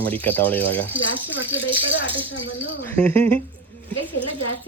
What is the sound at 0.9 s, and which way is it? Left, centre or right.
Speech, left.